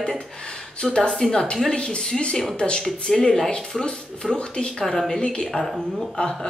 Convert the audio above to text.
Sodass die natürliche Süße und das spezielle leicht fruchtig-karamellige Aroma.